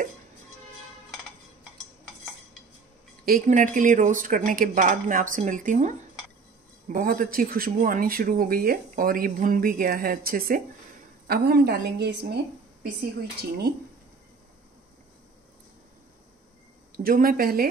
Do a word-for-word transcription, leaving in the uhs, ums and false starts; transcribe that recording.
एक मिनट के लिए रोस्ट करने के बाद मैं आपसे मिलती हूँ। बहुत अच्छी खुशबू आनी शुरू हो गई है और ये भुन भी गया है अच्छे से। अब हम डालेंगे इसमें पिसी हुई चीनी, जो मैं पहले।